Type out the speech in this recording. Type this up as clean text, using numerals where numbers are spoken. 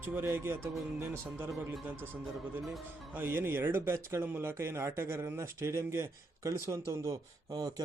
ಹೆಚ್ಚುವರಿಯಾಗಿ ಅಥವಾ ಇನ್ನೇನು ಸಂದರ್ಭಗಳಿದ್ದಂಥ ಸಂದರ್ಭದಲ್ಲಿ ಏನು ಎರಡು ಬ್ಯಾಚ್ಗಳ ಮೂಲಕ ಏನು ಆಟಗಾರರನ್ನು ಸ್ಟೇಡಿಯಂಗೆ ಕಳಿಸುವಂಥ ಒಂದು.